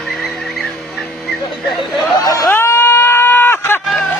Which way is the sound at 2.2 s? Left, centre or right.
Left.